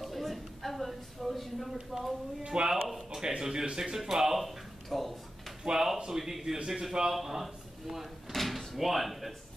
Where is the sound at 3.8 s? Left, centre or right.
Centre.